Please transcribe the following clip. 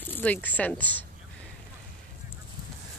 Like, scent.